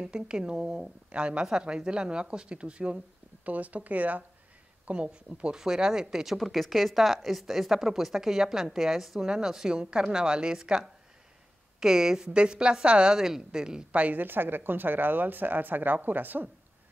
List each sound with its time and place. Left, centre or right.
0.0 s a woman's voice: centre
6.3 s a woman's voice: centre
13.9 s speech: right
14.2 s speech: right